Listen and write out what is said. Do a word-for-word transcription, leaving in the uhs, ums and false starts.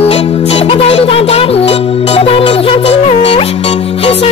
Sebagai bidadari, bidadari di hatimu.